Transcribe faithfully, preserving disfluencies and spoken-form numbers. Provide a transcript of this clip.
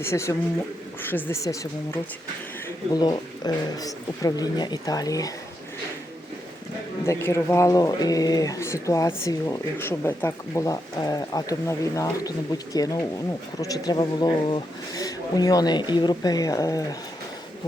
В шістдесят сьомому році було е, управління Італії, де керувало і ситуацію, якщо би так була е, атомна війна, хто-небудь кинув. Ну, коротше, треба було Unione Europea е,.